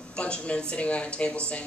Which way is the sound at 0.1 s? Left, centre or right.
Left.